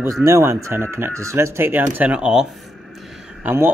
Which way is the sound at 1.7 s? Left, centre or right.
Right.